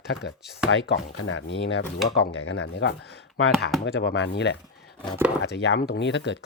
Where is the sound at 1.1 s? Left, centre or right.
Left.